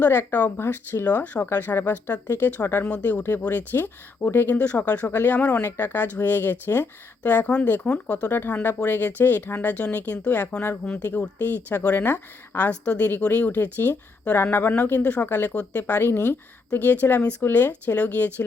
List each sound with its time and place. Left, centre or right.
0.0 s a woman's voice: left
0.6 s a woman's voice: left
1.0 s a woman's voice: left
8.3 s a woman's voice: left
16.7 s a woman's voice: left